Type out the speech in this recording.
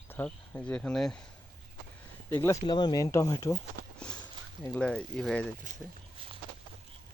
থাক, এই যে এখানে এগুলা ছিল আমার মেন টমেটো, এগুলা ই হয়ে যাইতেছে।